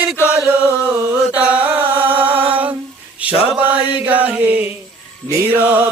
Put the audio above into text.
কলতান, সবাই গাহে নীরব।